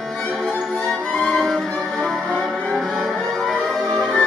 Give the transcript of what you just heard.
(no speech)